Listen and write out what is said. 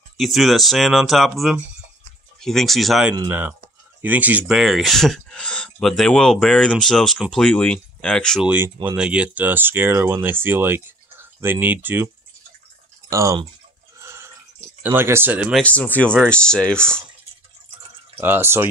You threw that sand on top of him. He thinks he's hiding now. He thinks he's buried. But they will bury themselves completely, actually, when they get scared or when they feel like they need to. And like I said, it makes them feel very safe. So